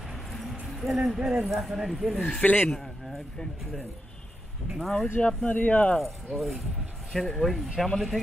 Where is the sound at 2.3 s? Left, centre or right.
Left.